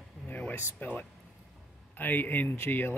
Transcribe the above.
They always spell it A-N-G-L-E.